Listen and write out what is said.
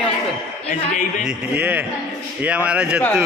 SBI में। ये हमारा जत्तू।